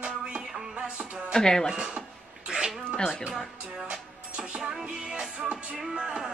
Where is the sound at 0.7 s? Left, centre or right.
Right.